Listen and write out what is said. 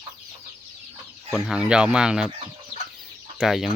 ขนหางยาวมากนะครับ ไก่ยัง